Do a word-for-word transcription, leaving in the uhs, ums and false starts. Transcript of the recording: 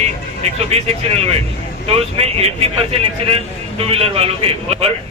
एक सौ बीस एक्सीडेंट हुए तो उसमें अस्सी percent accident two wheeler वालों के और।